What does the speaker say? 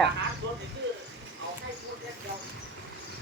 อาหารสดนี่คือเอาให้พูดอย่างเดียว